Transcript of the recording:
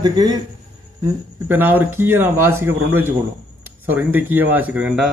இதுக்கு இப்போ நான் ஒரு கீயை நான் வாசிக்க போகிறோன்னு வச்சுக்கொள்ளும். ஸோ இந்த கீயை வாசிக்கிறேன்டா.